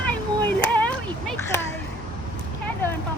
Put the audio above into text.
ายมวยแล้วอีกไม่ไกล แค่เดินประ